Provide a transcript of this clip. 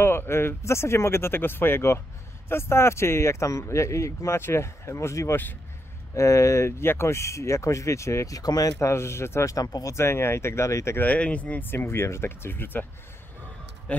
W zasadzie mogę do tego swojego. Zostawcie, jak tam, jak macie możliwość, jakąś, wiecie, jakiś komentarz, że coś tam, powodzenia i tak dalej, i tak dalej. Ja nic nie mówiłem, że takie coś wrzucę.